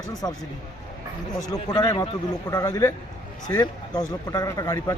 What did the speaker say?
Subsidy 10 লক্ষ টাকায় মাত্র 2 লক্ষ টাকা দিলে সে 10 লক্ষ টাকার একটা গাড়ি পাচ্ছে।